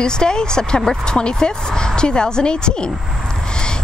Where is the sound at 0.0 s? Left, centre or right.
Left.